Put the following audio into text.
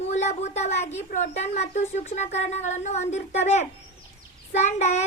ಮೂಲಭೂತವಾಗಿ ಪ್ರೋಟಾನ್ ಮತ್ತು ಸೂಕ್ಷ್ಮಕಣಗಳನ್ನು ಹೊಂದಿರುತ್ತವೆ. ಸನ್.